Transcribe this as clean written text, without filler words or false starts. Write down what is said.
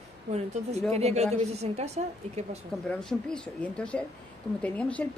Bueno, entonces quería que lo tuvieses en casa y ¿qué pasó? Compramos un piso y entonces él, como teníamos el